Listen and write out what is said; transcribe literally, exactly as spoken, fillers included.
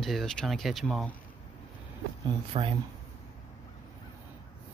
Too. I was trying to catch them all in frame.